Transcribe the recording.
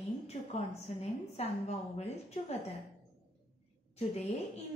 Two consonants and vowel together. Today in